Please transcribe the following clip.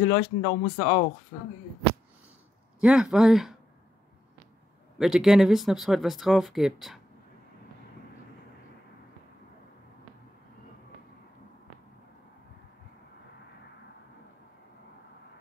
Leuchten da musste auch. Ja, weil ich möchte gerne wissen, ob es heute was drauf gibt.